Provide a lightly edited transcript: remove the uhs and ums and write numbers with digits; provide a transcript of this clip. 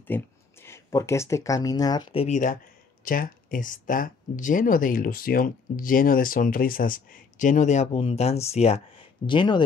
Porque este caminar de vida ya está lleno de ilusión, lleno de sonrisas, lleno de abundancia, lleno de